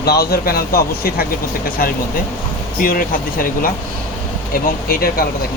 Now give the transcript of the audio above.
ব্লাউজের প্যানেল তো অবশ্যই থাকবে প্রত্যেকটা শাড়ির মধ্যে, পিওরের খাদ্য শাড়িগুলো। এবং এইটার কালারটা দেখেন।